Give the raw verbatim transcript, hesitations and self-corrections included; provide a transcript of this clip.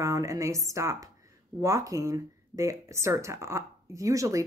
And they stop walking, they start to uh, usually